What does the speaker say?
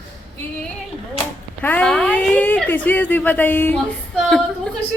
हाय, कशी आहेस दीपाताई? मस्त, तू कशी?